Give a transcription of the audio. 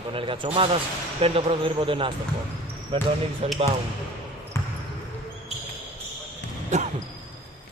Τον έλεγα της ομάδας, παίρνει το πρώτο τρίποντο, είναι άστοχο. Μερδονίδης στο rebound.